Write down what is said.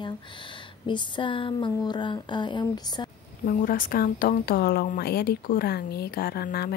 Yang bisa menguras kantong, tolong mak ya dikurangi, karena.